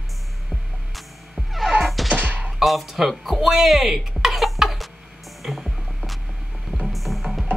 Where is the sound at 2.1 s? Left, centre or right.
Right.